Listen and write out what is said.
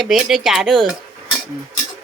เบ็ดเด้อจ้าเด้อ